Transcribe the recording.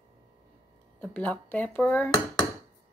The black pepper.